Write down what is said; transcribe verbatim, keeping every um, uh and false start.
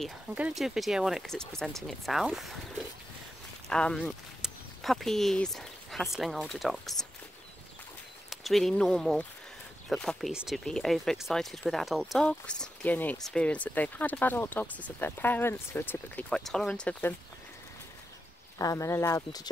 I'm going to do a video on it because it's presenting itself. Um, puppies hassling older dogs. It's really normal for puppies to be overexcited with adult dogs. The only experience that they've had of adult dogs is of their parents, who are typically quite tolerant of them, um, and allow them to